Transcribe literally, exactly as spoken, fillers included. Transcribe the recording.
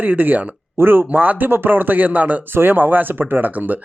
ഇടുകയാണ്. ഒരു മാധ്യമപ്രവർത്തക എന്നാണ് സ്വയം അവകാശപ്പെട്ട് കിടക്കുന്നത്.